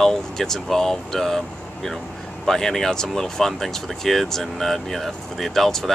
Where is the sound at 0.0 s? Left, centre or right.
Centre.